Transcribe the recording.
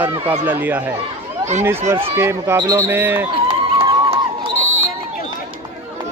मुकाबला लिया है। 19 वर्ष के मुकाबलों में।